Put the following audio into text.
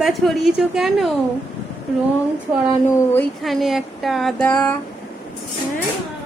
ছড়িয়েছো কেন? রং ছড়ানো, ওইখানে একটা আদা। হ্যাঁ।